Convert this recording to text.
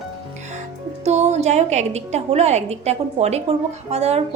তো যাই হোক, একদিকটা হলো আর একদিকটা এখন পরে করব খাওয়া দাওয়ার।